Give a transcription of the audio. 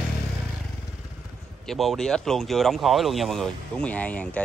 Cái bô đi ít luôn, chưa đóng khói luôn nha mọi người. Đúng 12.000 cây.